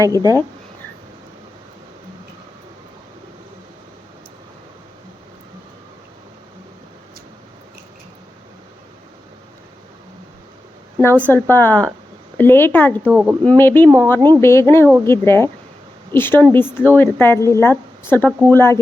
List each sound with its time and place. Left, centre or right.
0.0 s speech: centre
11.0 s speech: centre
13.1 s speech: centre
13.4 s speech: centre